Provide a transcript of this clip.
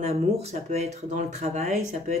Amour, ça peut être dans le travail, ça peut